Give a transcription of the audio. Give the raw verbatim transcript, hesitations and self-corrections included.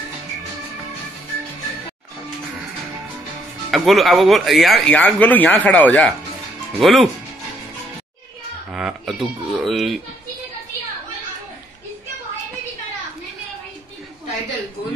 अब गोलू, अब गोलू यहाँ यहाँ गोलू यहाँ खड़ा हो जा गोलू। हाँ तू। टाइटल।